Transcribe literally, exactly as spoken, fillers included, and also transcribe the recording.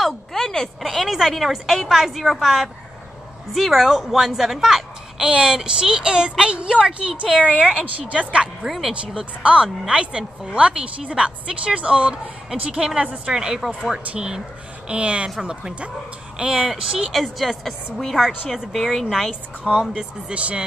Oh goodness. And Annie's I D number is eight five zero five zero one seven five. And she is a Yorkie Terrier, and she just got groomed, and she looks all nice and fluffy. She's about six years old, and she came in as a stray on April fourteenth and from La Puente. And she is just a sweetheart. She has a very nice, calm disposition.